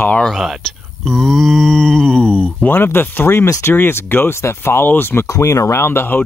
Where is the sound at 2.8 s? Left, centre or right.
Left.